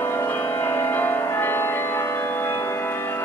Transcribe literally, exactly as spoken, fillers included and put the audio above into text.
(no speech)